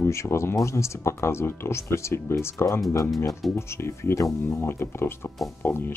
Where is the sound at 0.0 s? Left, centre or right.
Left.